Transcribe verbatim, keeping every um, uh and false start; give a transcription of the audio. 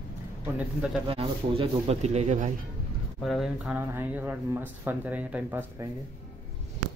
और नितिन तो चल रहा है यहाँ पे पूजा धूप बत्ती लेके भाई। और अभी हम खाना वाना खाएंगे, थोड़ा मस्त फन करेंगे, टाइम पास करेंगे।